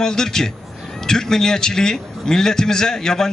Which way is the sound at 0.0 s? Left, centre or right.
Centre.